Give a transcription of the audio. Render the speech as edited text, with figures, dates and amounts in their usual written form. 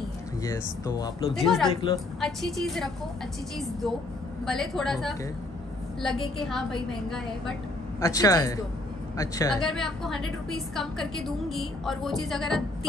है। यस, तो आप लोग जीन्स देख लो, अच्छी चीज रखो, अच्छी चीज दो, भले थोड़ा सा लगे कि हाँ भाई महंगा है, बट अच्छा है, अच्छा है। अगर मैं आपको 100 रुपीज कम करके दूंगी और वो चीज अगर आप